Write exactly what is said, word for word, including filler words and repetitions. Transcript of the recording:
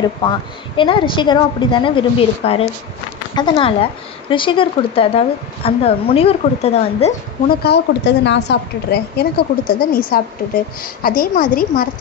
இருப்பான். ஏன்னா ரிஷிகரும் அப்படி தானே விரும்பி இருப்பார். அதனால் ரிஷிகர் கொடுத்த, அதாவது அந்த முனிவர் கொடுத்ததை வந்து உனக்காக கொடுத்ததை நான் சாப்பிட்டுடுறேன், எனக்கு கொடுத்ததை நீ சாப்பிட்டுடு. அதே மாதிரி மரத்து.